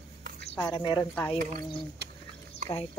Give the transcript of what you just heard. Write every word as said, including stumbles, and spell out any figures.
Para meron tayong kahit.